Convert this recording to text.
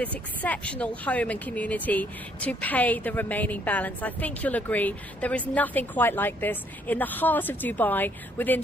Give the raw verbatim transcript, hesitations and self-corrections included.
This exceptional home and community to pay the remaining balance. I think you'll agree there is nothing quite like this in the heart of Dubai, within